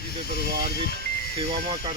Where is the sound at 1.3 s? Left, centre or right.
Centre.